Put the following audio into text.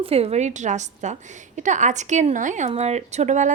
Favourite রাস্তা। এটা আজকের নয়, আমার ছোটোবেলা।